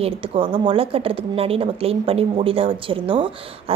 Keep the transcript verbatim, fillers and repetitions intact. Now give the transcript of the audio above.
எடுத்துக்கோங்க. முளை கட்டுறதுக்கு முன்னாடி நம்ம க்ளீன் பண்ணி மூடி தான் வச்சுருந்தோம்.